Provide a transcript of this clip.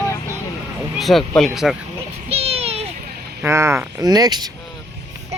Sir, पलक sir. हां, next.